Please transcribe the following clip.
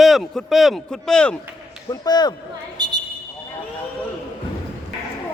ปื้ม คุณปื้ม คุณปื้ม คุณปื้ม